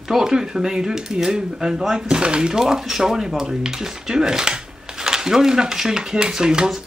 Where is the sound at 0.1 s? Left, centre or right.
Centre.